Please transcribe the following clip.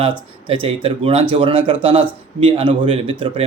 त्याच्या इतर गुणांचे वर्णन करतानाच मी अनुभवलेले मित्रप्रेम.